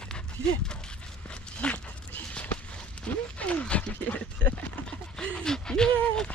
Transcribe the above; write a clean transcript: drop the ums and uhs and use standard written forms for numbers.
Привет. Привет. Привет. Привет. Привет.